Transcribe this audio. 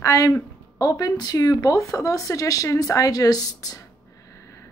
I'm open to both of those suggestions. I just